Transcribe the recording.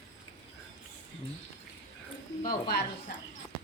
Bau parusa.